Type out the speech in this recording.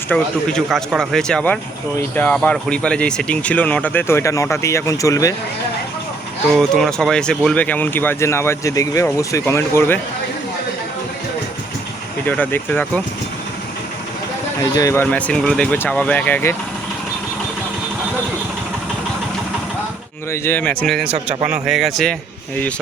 একটু কিছু কাজ করা হয়েছে আবার। তো এটা আবার হরিপালে যেই সেটিং ছিল 9টাতে, তো এটা 9টাতেই এখন চলবে। তো তোমরা সবাই এসে বলবে কেমন কি বাজছে না বাজছে, দেখবে অবশ্যই কমেন্ট করবে। ভিডিওটা দেখতে থাকো। এই যে এবার মেশিনগুলো দেখবে চাপাবে একে একে। বন্ধুরা, এই যে মেশিন ফেশিন সব চাপানো হয়ে গেছে। এই।